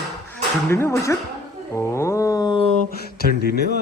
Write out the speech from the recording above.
थंडी नाही वाजत? ओ, थंडी नाही.